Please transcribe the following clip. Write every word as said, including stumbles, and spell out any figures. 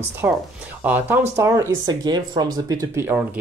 Star. Uh, Town Star is a game from the P two P earn game.